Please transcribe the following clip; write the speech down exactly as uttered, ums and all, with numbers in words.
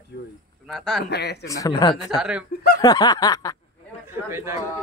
Sunatan, eh, sunatan Sarip.